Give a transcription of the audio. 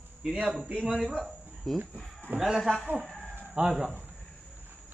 Kini ah, pagtima ni bro. Hmm? Dala sako. Ah, bro.